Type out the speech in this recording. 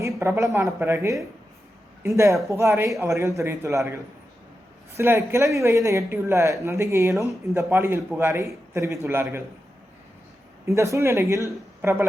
பிரபலமான பிறகு இந்த புகாரை அவர்கள் தெரிவித்துள்ளார்கள். சில கிழவி வயதை எட்டியுள்ள நடிகைகளும் இந்த பாலியல் புகாரை தெரிவித்துள்ளார்கள். இந்த சூழ்நிலையில் பிரபல